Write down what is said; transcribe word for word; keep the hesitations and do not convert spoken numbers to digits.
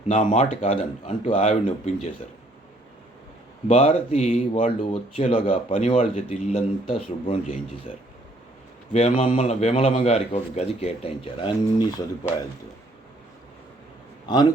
నా మాట కాదంటు అంటూ ఆవిడని ఒప్పించేశారు. భారతి వాళ్ళు వచ్చేలోగా పని వాళ్ళ చేత ఇల్లంతా శుభ్రం చేయించేశారు. విమల విమలమ్మ గారికి ఒక గది కేటాయించారు అన్ని సదుపాయాలతో. అను.